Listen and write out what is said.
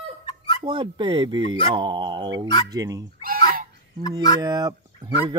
What baby? Oh, Jenny. Yep. Here